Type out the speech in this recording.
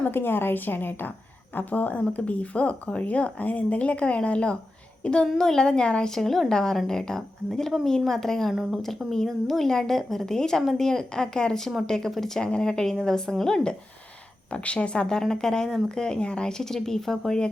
നമുക്ക് ഞായറാഴ്ചയാണ് കേട്ടോ. അപ്പോൾ നമുക്ക് ബീഫോ കോഴിയോ അങ്ങനെ എന്തെങ്കിലുമൊക്കെ വേണമല്ലോ. ഇതൊന്നും ഇല്ലാതെ ഞായറാഴ്ചകളും ഉണ്ടാവാറുണ്ട് കേട്ടോ. അന്ന് ചിലപ്പോൾ മീൻ മാത്രമേ കാണുള്ളൂ. ചിലപ്പോൾ മീനൊന്നും ഇല്ലാണ്ട് വെറുതെ ചമ്മന്തി ഒക്കെ അരച്ച് മുട്ടയൊക്കെ പൊരിച്ച് അങ്ങനെയൊക്കെ കഴിയുന്ന ദിവസങ്ങളുണ്ട്. പക്ഷേ സാധാരണക്കാരായ നമുക്ക് ഞായറാഴ്ച ഇച്ചിരി ബീഫോ കോഴിയൊക്കെ.